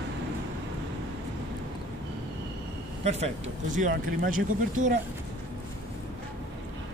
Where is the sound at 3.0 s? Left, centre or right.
Right.